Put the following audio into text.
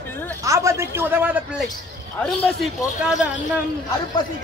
ஆபத்துக்கு உதவாத பிள்ளை. அரும்பசி போக்காத அண்ணன். அருப்பசி.